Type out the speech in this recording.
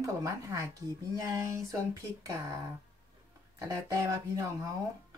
ก็ประมาณ 5 กีบใหญ่ๆ ส่วนพริกก็แล้วแต่ว่าพี่น้องเฮา